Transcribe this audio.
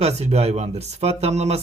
Asil bir hayvandır. Sıfat tamlaması.